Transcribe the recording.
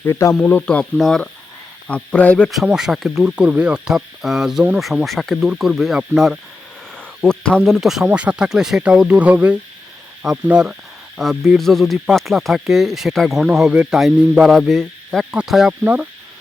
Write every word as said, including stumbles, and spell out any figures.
এটা মূলত আপনার প্রাইভেট সমস্যাকে দূর করবে, অর্থাৎ যৌন সমস্যাকে দূর করবে। আপনার উত্থানজনিত সমস্যা থাকলে সেটাও দূর হবে। আপনার বীর্য যদি পাতলা থাকে সেটা ঘন হবে, টাইমিং বাড়াবে। এক কথায় আপনার।